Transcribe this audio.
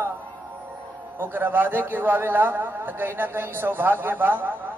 ओकरा बादे के आवेला तो कहीं ना कहीं सौभाग्य बा।